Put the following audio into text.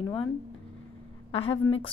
One. I have mixed.